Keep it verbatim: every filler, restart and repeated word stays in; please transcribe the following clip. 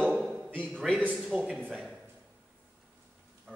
The greatest Tolkien fan. All